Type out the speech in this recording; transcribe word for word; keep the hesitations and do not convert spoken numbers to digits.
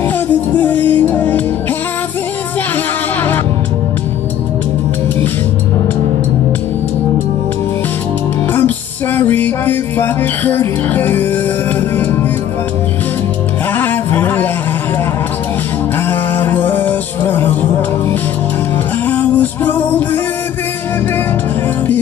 Everything I desire. I'm sorry if I hurt you. I realize I was wrong. I was wrong, baby.